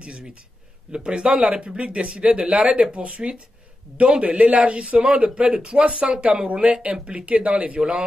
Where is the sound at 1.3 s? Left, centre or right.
Right.